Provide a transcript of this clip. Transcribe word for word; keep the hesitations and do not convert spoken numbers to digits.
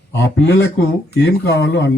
ఆ పిల్లలకు ఏం కావాలో అన్ని.